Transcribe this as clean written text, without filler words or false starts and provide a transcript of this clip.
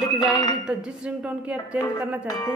दिख जाएंगी। तो जिस रिंगटोन की आप चेंज करना चाहते हैं।